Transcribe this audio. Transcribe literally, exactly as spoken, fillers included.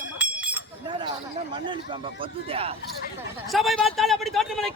என்னடா அவன் மண்ணள்ளி பாம்பா கொத்துதே. சபை பார்த்தால் அப்படி தோற்றமலை.